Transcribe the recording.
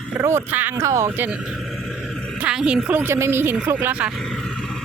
รูดทางเขาออกจน ทางหินคลุกจะไม่มีหินคลุกแล้วค่ะ